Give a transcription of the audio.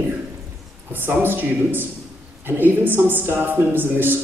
Of some students and even some staff members in this